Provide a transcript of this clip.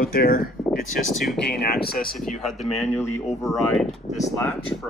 Out there, it's just to gain access if you had to manually override this latch for